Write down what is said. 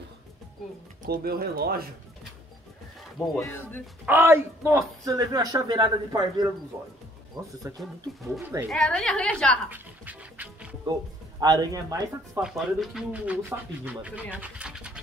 Com o meu relógio. Boa. Ai, nossa, eu levei uma chaveirada de parmeira nos olhos. Nossa, isso aqui é muito bom, velho. É aranha arranha jarra. A aranha é mais satisfatória do que o sapinho, mano. Também acho.